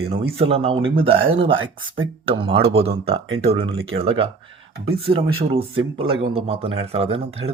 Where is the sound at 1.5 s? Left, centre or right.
Right.